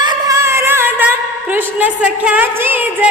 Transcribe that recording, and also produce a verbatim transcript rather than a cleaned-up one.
Radha Radha Krishna सख्याची.